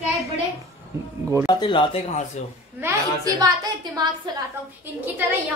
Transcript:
बड़े गोल लाते कहाँ से हो? मैं इतनी बातें दिमाग से लाता हूँ, इनकी तरह।